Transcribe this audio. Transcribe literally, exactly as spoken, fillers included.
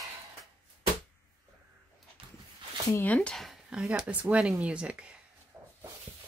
And I got this wedding music.